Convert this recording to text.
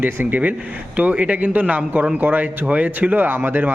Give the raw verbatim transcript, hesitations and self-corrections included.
Dressing table. তো এটা কিন্তু নামকরণ করা হয়েছিল আমাদের।